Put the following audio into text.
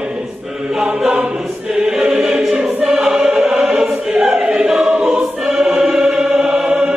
Laudamus te, benedicimus te, adoramus te, glorificamus te.